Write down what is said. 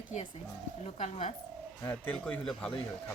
কি আছে লোকাল মাছ। হ্যাঁ, তেল কই হলে ভালোই হয়।